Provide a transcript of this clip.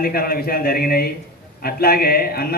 విషయాలు జరిగినాయి. అట్లాగే అన్న.